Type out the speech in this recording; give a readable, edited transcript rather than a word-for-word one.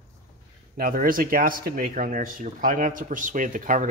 Now there is a gasket maker on there, so you're probably gonna have to persuade the cover